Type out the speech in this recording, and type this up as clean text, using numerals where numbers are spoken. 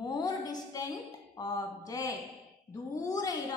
More distant object, ದೂರ ಇರೋ.